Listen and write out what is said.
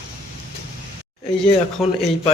এই যে এখন এই।